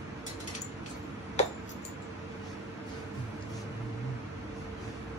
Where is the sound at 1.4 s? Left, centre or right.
Left.